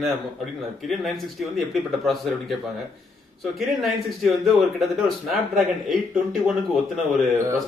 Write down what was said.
அப்படின்னு கிரின் 960 வந்து எப்படிப்பட்ட ப்ராசஸர் அப்படின்னு கேட்பாங்க. ஸோ கிரின் 960 வந்து ஒரு கிட்டத்தட்ட ஒரு ஸ்னாப் டிராகன் 821க்கு ஒத்துன ஒரு.